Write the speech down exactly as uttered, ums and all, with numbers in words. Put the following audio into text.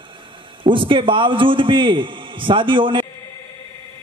उसके बावजूद भी शादी होने।